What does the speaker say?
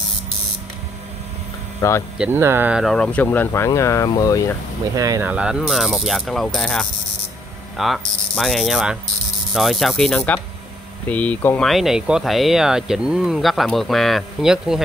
Rồi chỉnh độ rộng xung lên khoảng 10 12 nè là đánh một giờ rất là ok ha. Đó, 3000 nha bạn. Rồi sau khi nâng cấp thì con máy này có thể chỉnh rất là mượt mà. Thứ nhất, thứ hai.